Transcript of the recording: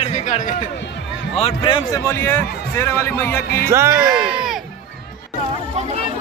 और प्रेम से बोलिए शेर वाली मैया की जय।